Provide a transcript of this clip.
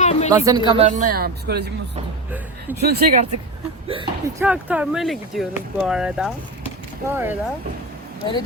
Lan senin kamerana ya, psikolojim bozuldu. Şunu çek artık. İki aktarmayla gidiyoruz bu arada. Bu arada. Öyle.